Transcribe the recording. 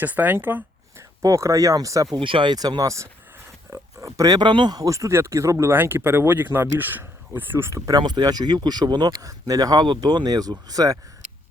Чистенько. По краям все виходить в нас прибрано. Ось тут я такий зроблю легенький переводик на більш ось цю прямо стоячу гілку, щоб воно не лягало донизу. Все.